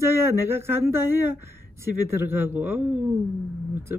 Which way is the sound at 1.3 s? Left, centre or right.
Right.